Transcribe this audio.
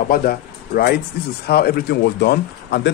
Agbada, right? This is how everything was done. And then